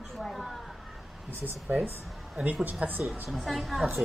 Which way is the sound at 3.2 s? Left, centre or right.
Centre.